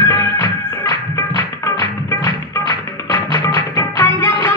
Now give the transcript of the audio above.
பஞ்சாங்கம்.